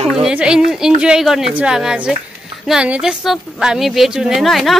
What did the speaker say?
हुनेछ, इन्जोय गर्नेछु हामी आज, नभने त्यस्तो हामी भेट हुँदैन होइन।